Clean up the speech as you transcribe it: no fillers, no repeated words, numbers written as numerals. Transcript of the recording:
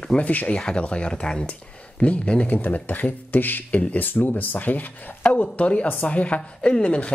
مفيش اي حاجة اتغيرت عندي. ليه؟ لأنك انت ما اتخذتش الأسلوب الصحيح أو الطريقة الصحيحة اللي من.